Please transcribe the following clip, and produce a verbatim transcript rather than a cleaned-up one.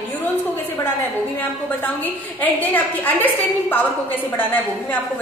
Neurons को कैसे बढ़ाना है वो भी मैं आपको बताऊंगी, एंड then आपकी अंडरस्टैंडिंग पावर को कैसे बढ़ाना है वो भी मैं आपको।